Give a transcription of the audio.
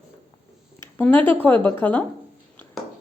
Bunları da koy bakalım.